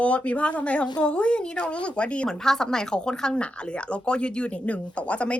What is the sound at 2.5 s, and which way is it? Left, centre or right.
Speech, centre.